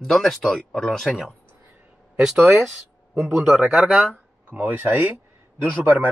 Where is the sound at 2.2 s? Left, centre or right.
Centre.